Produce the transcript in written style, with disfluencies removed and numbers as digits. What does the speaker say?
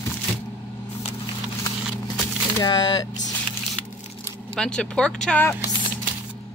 We got a bunch of pork chops.